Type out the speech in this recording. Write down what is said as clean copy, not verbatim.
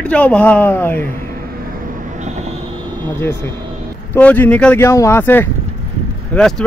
जाओ भाई मजे से। तो जी निकल गया हूँ वहाँ से, रेस्ट।